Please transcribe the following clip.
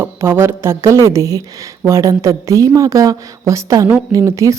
Power తగ్గలేదే. వాడంత ధీమాగా వస్తాను నిన్ను.